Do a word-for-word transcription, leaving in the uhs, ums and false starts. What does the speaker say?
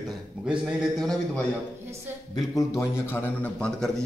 है। मुकेश, नहीं लेते हो ना अभी दवाई आप? Yes sir. बिल्कुल दवाइयाँ खाना इन्होंने बंद कर दी।